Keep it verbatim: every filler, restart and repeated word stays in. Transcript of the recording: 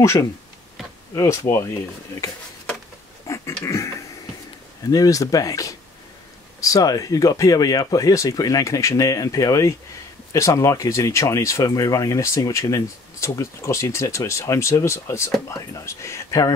Caution! Earth wire, yeah, okay. And there is the back. So you've got a P O E output here, so you put your LAN connection there and P O E. It's unlikely there's any Chinese firmware running in this thing which can then talk across the internet to its home servers. It's, who knows. Power